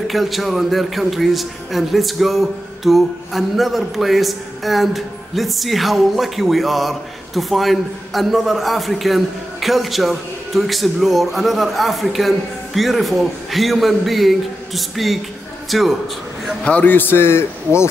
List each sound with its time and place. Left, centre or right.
0.1 s a man's voice: centre
16.6 s a man's voice: centre
16.9 s a man's voice: left